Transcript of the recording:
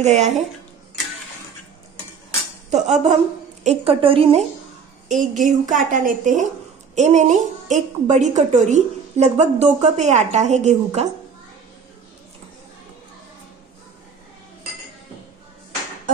गया है। तो अब हम एक कटोरी में एक गेहूं का आटा लेते हैं। ये मैंने एक बड़ी कटोरी, लगभग 2 कप ये आटा है गेहूं का।